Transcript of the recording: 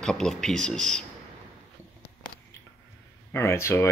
Couple of pieces. All right, so